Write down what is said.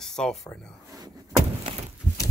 Soft right now.